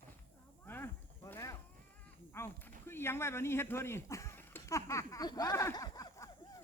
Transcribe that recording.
ฮะ พอแล้ว เอาคือเอียงไว้แบบนี้เฮ็ดเพื่อนี่